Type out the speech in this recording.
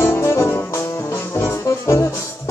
(no speech)